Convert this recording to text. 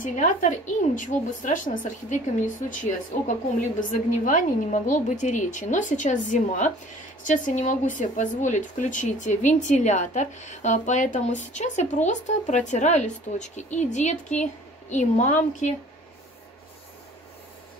Вентилятор, и ничего бы страшного с орхидейками не случилось. О каком-либо загнивании не могло быть и речи. Но сейчас зима, сейчас я не могу себе позволить включить вентилятор, поэтому сейчас я просто протираю листочки. И детки, и мамки.